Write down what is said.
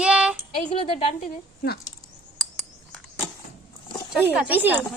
এইগুলো দে, ডানটি দে। না। চটকা চটকা।